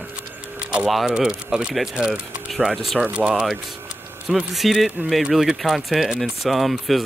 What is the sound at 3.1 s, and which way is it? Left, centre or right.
Speech, right.